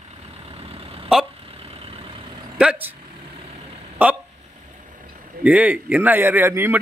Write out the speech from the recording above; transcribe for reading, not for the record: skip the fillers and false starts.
Up, touch, up. ஏய் என்ன யார் யார் நீ மட்டும்.